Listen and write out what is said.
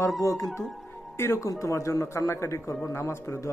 বউ কিন্তু এরকম তোমার জন্য কান্নাকাটি করবো, নামাজ পড়ে দোয়া।